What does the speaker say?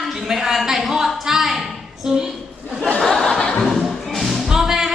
กินไม่อั้น ไก่ทอดใช่ คุ้ม พ่อแม่